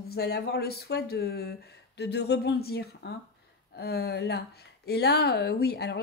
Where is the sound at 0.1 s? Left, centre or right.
Left.